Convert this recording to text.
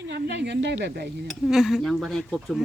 ยามได้เงินได้แบบใดทีเนี่ย ยังบ่ได้ครบชั่วโมง